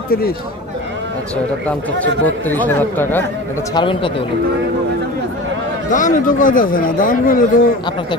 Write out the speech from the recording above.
30। আচ্ছা, এটার দাম চাচ্ছে 32,000 টাকা। এটা ছাড়বেন কত হলে? দামই তো কইতাছে না, দাম গুলো তো। আপনার তো।